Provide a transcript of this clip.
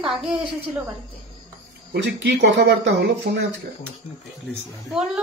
আগে এসেছিল বাড়িতে। বলছি কি কথাবার্তা হলো ফোনে আজকে? বললো।